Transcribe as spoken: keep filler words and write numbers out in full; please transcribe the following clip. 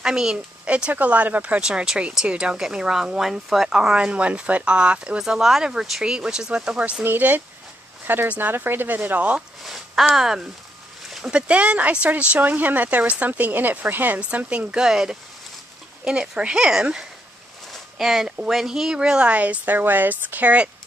I mean, it took a lot of approach and retreat too, don't get me wrong. One foot on, one foot off. It was a lot of retreat, which is what the horse needed. Cutter's not afraid of it at all. Um, but then I started showing him that there was something in it for him, something good in it for him. And when he realized there was carrot